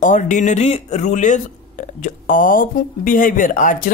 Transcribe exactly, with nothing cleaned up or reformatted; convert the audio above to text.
Ordinary rules of behaviour, आचरण।